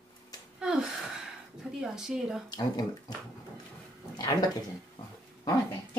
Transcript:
아휴, 드디어 아시라. 아니, 같아서.